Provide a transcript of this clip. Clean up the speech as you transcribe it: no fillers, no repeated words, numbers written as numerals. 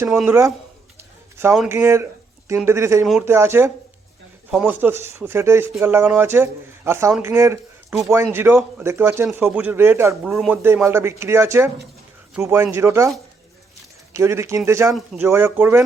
বন্ধুরা, সাউন্ড কিংয়ের 330 এই মুহূর্তে আছে, সমস্ত সেটে স্পিকার লাগানো আছে। আর সাউন্ড কিংয়ের 2.0 দেখতে পাচ্ছেন, সবুজ, রেড আর ব্লুর মধ্যে এই মালটা বিক্রি আছে 2.0টা। কেউ যদি কিনতে চান যোগাযোগ করবেন।